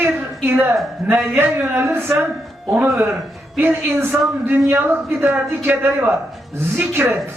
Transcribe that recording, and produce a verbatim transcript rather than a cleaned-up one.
İle neye yönelirsen onu verir. Bir insan dünyalık bir derdi kederi var. Zikret.